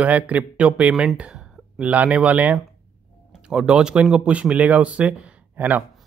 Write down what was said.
है crypto payment लाने वाले हैं और डॉजकॉइन को पुश मिलेगा उससे, है ना।